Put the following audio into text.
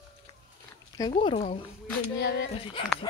Seguro, vamos. Venía a ver. Pues sí, así.